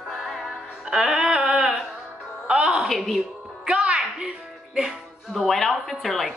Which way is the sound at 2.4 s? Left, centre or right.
Centre.